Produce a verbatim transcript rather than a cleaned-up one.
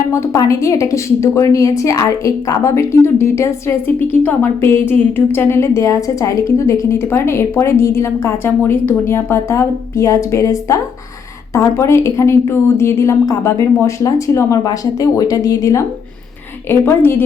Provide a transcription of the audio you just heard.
মতো পানি দিয়ে এটাকে সিদ্ধ করে নিয়েছি। আর এই কাবাবের কিন্তু ডিটেলস রেসিপি কিন্তু আমার পেজে, ইউটিউব চ্যানেলে দেওয়া আছে, চাইলে কিন্তু দেখে নিতে পারেন। এরপরে দিয়ে দিলাম কাঁচামরিচ, ধনিয়া পাতা, পেঁয়াজ বেরেস্তা। তারপরে এখানে একটু দিয়ে দিলাম কাবাবের মশলা ছিল আমার বাসাতে, ওইটা দিয়ে দিলাম। এরপর দিয়ে।